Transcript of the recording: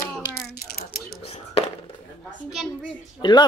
You getting rich.